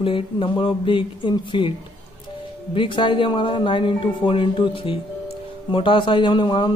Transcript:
Number of brick in feet. Brick size है हमारा 9 × 4 × 3। Mortar size हमने हमारा।